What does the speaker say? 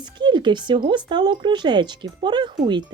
Скільки всього стало кружечків? Порахуйте.